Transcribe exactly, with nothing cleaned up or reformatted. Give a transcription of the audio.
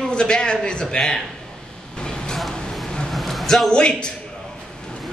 Of the band is a band. The Weight.